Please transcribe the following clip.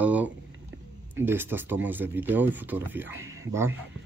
De estas tomas de video y fotografía, ¿va?